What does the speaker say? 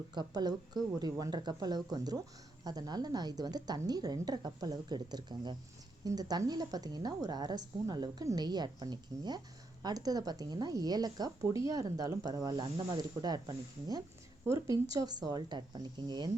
Cup அளவுக்கு, ஒரு 1.5 cup அளவுக்கு வந்துடும். அதனால் நான் இது வந்து தண்ணி 2.5 கப் அளவுக்கு எடுத்திருக்கேங்க. இந்த தண்ணியில் பார்த்திங்கன்னா ஒரு அரை ஸ்பூன் அளவுக்கு நெய் ஆட் பண்ணிக்கோங்க. அடுத்ததை பார்த்திங்கன்னா ஏலக்காய் பொடியாக இருந்தாலும் பரவாயில்ல, அந்த மாதிரி கூட ஆட் பண்ணிக்கோங்க. ஒரு pinch of salt add பண்ணிக்கோங்க. எந்த